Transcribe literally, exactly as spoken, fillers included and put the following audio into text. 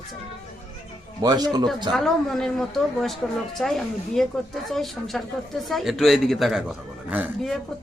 বয়স্ক লোক চান? ভালো মনের মতো বয়স্ক লোক চাই। আমি বিয়ে করতে চাই, সংসার করতে চাই। একটু এইদিকে তাকায় কথা বলেন। হ্যাঁ, বিয়ে করতে।